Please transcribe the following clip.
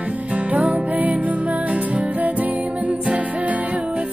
Don't pay no mind to the demons, they fill you with.